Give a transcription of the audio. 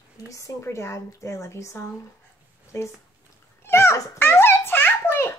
Will you sing for Dad the I Love You song, please? No, I want a tablet.